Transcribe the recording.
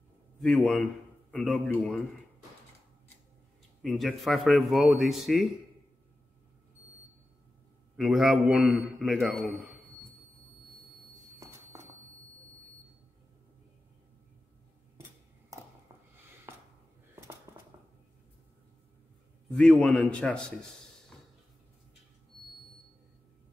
V1 and W1. We inject 500 volt DC, and we have 1 mega ohm. V1 and chassis.